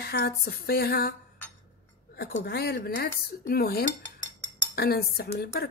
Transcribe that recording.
تصفيها. اكو معايا البنات. المهم أنا نستعمل برك.